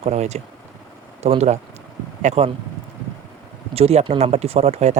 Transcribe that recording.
করা হয়েছে। তো বন্ধুরা, এখন যদি আপনার নাম্বারটি ফরওয়ার্ড হয়ে